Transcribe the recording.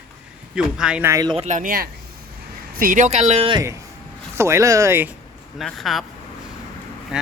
อยู่ภายในรถแล้วเนี่ย สีเดียวกันเลย สวยเลยนะครับ